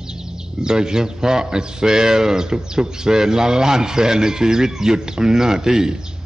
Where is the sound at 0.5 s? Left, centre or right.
Centre.